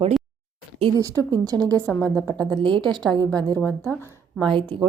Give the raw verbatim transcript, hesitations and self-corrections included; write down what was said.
ಇದಿಷ್ಟು ಪಿಂಚಣಿಗೆ ಸಂಬಂಧಪಟ್ಟಂಥ ಲೇಟೆಸ್ಟ್ ಆಗಿ ಬಂದಿರುವಂಥ ಮಾಹಿತಿಗಳು.